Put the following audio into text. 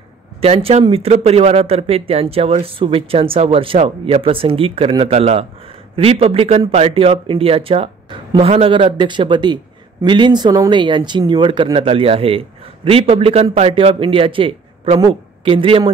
त्यांच्या मित्रपरिवारातर्फे त्यांच्यावर शुभेच्छांचा वर्षाव या प्रसंगी करण्यात आला. Republican party of इंडियाच्या महानगर अध्यक्षपदी मिलिंद सोनवणे यांची निवड करण्यात आली आहे. Republican party of इंडियाचे प्रमुख केंद्रीय.